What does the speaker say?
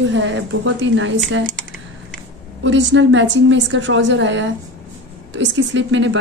जो है बहुत ही नाइस है, ओरिजिनल मैचिंग में इसका ट्राउज़र आया है। तो इसकी स्लिप मैंने।